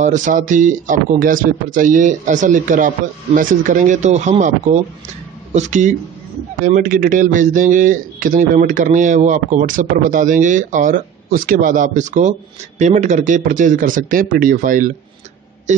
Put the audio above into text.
और साथ ही आपको गैस पेपर चाहिए, ऐसा लिखकर आप मैसेज करेंगे तो हम आपको उसकी पेमेंट की डिटेल भेज देंगे। कितनी पेमेंट करनी है वो आपको व्हाट्सएप पर बता देंगे और उसके बाद आप इसको पेमेंट करके परचेज कर सकते हैं PDF file.